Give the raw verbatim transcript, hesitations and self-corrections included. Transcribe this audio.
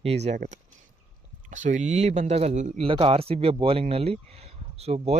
Easy ಆಗುತ್ತೆ. So ಇಲ್ಲಿ ಬಂದಾಗ ಇಲ್ಲಾಗ ಆರ್ ಸಿ ಬಿಯ ಬೌಲಿಂಗ್ನಲ್ಲಿ ಸೊ.